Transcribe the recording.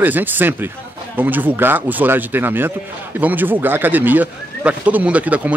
Presente sempre. Vamos divulgar os horários de treinamento e vamos divulgar a academia para que todo mundo aqui da comunidade.